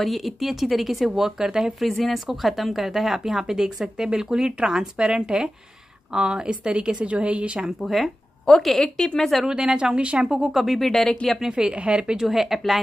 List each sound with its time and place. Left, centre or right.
0.0 s speech: centre
1.9 s speech: centre; by 7.6 s right
7.8 s speech: centre
9.5 s speech: centre
10.9 s speech: centre
11.2 s speech: centre
12.3 s speech: centre